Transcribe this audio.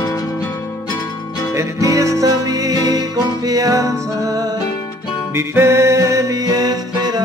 En ti está mi confianza, mi fe, mi esperanza.